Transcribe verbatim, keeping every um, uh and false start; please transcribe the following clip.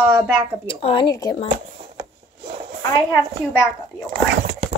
Uh, backup yokai. Oh, I need to get mine. I have two backup yokai.